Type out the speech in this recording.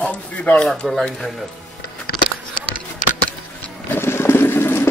कम्ती डरलाग्दो लाइन छैन।